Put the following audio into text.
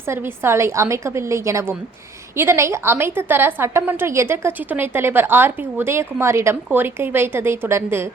Service சாலை அமைக்கவில்லை எனவும், இதனை அமைத்து தர சட்டமன்ற எதிர்க்கட்சி துணைத் தலைவர் RP உதயகுமாரிடம் கோரிக்கை வைத்ததை தொடர்ந்து.